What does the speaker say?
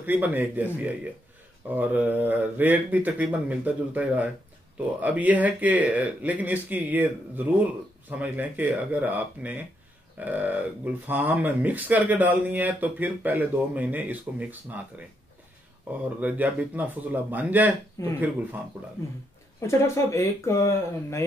तकरीबन एक जैसी आई है और रेट भी तकरीबन मिलता जुलता ही रहा है। तो अब यह है कि लेकिन इसकी ये ज़रूर समझ लें कि अगर आपने गुलफाम मिक्स करके डालनी है तो फिर पहले 2 महीने इसको मिक्स ना करें, और जब इतना फुजला बन जाए तो फिर गुलफाम को डालें। अच्छा डॉक्टर साहब, एक नए